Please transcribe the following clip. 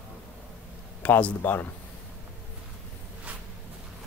Pause at the bottom.